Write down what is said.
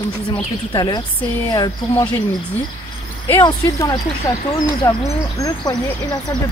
Comme je vous ai montré tout à l'heure, c'est pour manger le midi. Et ensuite, dans la tour château, nous avons le foyer et la salle de